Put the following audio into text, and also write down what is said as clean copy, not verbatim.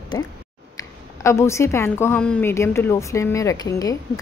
अब उसी पैन को हम medium to low flame में रखेंगे।